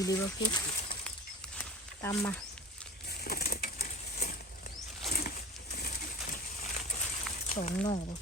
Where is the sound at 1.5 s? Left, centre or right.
Centre.